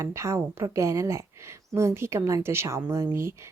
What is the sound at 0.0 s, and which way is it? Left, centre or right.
Speech, right.